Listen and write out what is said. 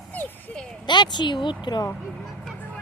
Da ci jutro.